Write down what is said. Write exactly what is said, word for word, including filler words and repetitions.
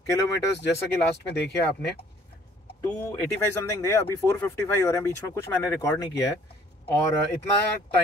Kilometres जैसा कि last में देखे आपने to eighty five something थे, अभी four fifty five हो रहे हैं, बीच में कुछ मैंने रिकॉर्ड नहीं किया है। और इतना टाइम।